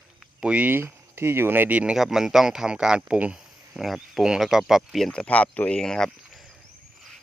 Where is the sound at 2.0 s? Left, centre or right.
Centre.